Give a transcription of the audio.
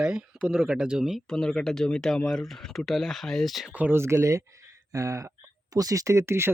প্রায় 15 কাঠা জমি। 15 কাঠা জমিতে আমার টোটালে হাইয়েস্ট খরচ গেলে 25 থেকে 30।